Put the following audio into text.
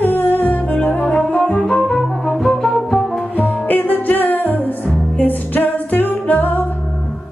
Ever learn? It's just to love.